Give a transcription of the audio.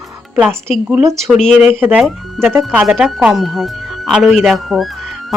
প্লাস্টিকগুলো ছড়িয়ে রেখে দেয় যাতে কাদাটা কম হয়। আর ওই দেখো।